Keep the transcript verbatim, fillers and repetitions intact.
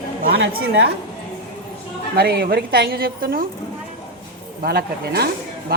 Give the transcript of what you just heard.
బాగా నచ్చిందా? మరి ఎవరికి thank you చెప్తున్నావు? బాలక్కకేనా?